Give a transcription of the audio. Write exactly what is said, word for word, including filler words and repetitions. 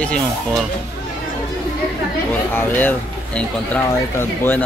Por, por haber encontrado estas buenas.